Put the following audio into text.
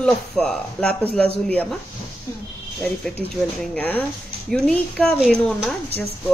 Of lapis lazuli அம்மா. Very pretty ஜுவல்லரிங்க. யுனிக்கா வேணும்னா just.